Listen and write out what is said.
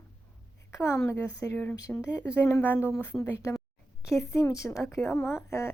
Kıvamını gösteriyorum şimdi. Üzerinin bende olmasını beklemem. Kestiğim için akıyor ama.